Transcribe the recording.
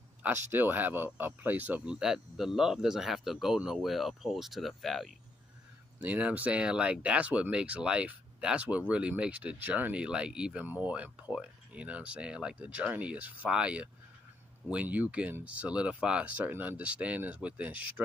I still have a place of that. The love doesn't have to go nowhere opposed to the value. You know what I'm saying? Like, that's what makes life, that's what really makes the journey, like, even more important. You know what I'm saying? Like, the journey is fire when you can solidify certain understandings within strength.